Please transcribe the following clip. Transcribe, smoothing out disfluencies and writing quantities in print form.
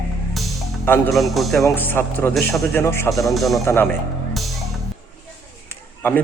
আন্দোলন করতে এবং ছাত্রদের সাথে যেন সাধারণ জনতা নামে। আমি।